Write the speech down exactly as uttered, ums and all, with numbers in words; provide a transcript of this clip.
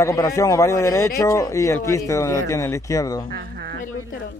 La cooperación, ovario derecho y el quiste donde lo tiene el izquierdo. Ajá. El útero.